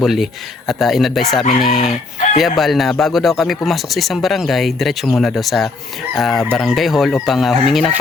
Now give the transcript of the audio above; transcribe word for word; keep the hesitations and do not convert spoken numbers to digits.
At uh, in-advise sa amin ni Kuya Bal na bago daw kami pumasok sa isang barangay, diretso muna daw sa ah, barangay hall upang ah, humingi ng